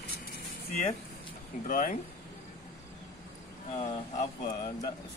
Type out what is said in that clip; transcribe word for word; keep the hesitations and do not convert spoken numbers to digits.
See here, drawing uh, of uh, the.